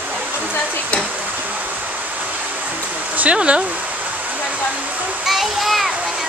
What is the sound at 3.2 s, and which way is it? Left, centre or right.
Speech, right.